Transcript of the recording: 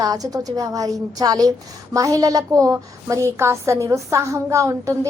ఆచితూచి వ్యవహరించాలి. మహిళలకు మరి కాస్త నిరుత్సాహంగా ఉంటుంది.